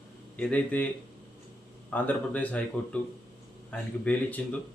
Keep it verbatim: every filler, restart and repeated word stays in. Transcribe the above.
ఏదైతే ఆంధ్రప్రదేశ్ హైకోర్టు ఆయనకి బెయిల్ ఇచ్చిందో.